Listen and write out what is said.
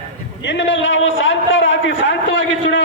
ಇನ್ನು ಮೇಲೆ ನಾವು ಶಾಂತವಾಗಿ ಚುನಾವಣೆ.